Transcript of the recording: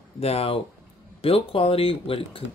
Now, build quality, when it